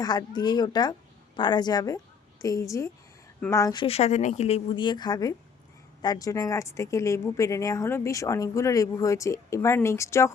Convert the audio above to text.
হাত দিয়েই ওটা পারা যাবে। তো এই যে মাংসের সাথে নাকি লেবু দিয়ে খাবে, তার জন্য গাছ থেকে লেবু পেড়ে নেওয়া হলো। বেশ অনেকগুলো লেবু হয়েছে। এবার নেক্সট যখন